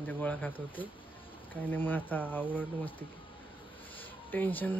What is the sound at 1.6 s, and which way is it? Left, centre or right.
Speech, centre.